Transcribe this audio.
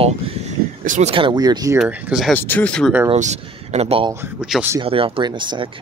This one's kind of weird here because it has two through arrows and a ball, which you'll see how they operate in a sec.